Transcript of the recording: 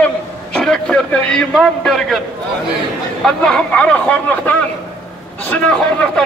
Жүректеріне иман бергін. Аллахым, арақорлықтан, зинақорлықтан.